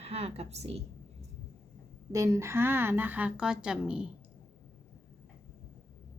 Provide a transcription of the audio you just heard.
5 กับ 4 เด่น 5 นะคะก็จะมี